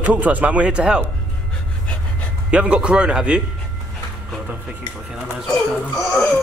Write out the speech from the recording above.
Talk to us, man. We're here to help. You haven't got corona, have you? God, I don't think he fucking knows what's going on.